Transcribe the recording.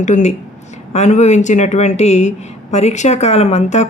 ఉంటుంది. అనుభవించినటువంటి పరీక్షాకాలం అంతా.